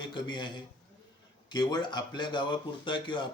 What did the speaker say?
कमी आहे. केवळ आपल्या गावापुरता किंवा.